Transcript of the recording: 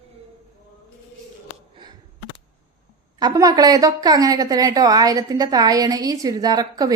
അപ്പൊ മക്കളെ, ഇതൊക്കെ അങ്ങനെയൊക്കെ തന്നെ കേട്ടോ. 1000-ന്റെ താഴെയാണ് ഈ ചുരിദാറൊക്കെ.